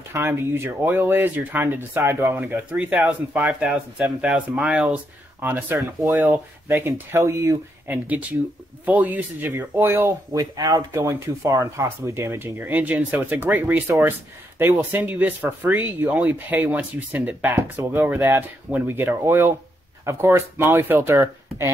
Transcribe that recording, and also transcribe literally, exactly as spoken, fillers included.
Time to use your oil is. You're trying to decide, do I want to go three thousand, five thousand, seven thousand miles on a certain oil? They can tell you and get you full usage of your oil without going too far and possibly damaging your engine. So it's a great resource. They will send you this for free. You only pay once you send it back. So we'll go over that when we get our oil. Of course, Mahle filter and